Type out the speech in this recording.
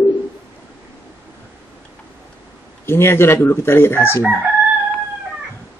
Ini aja lah dulu kita lihat hasilnya.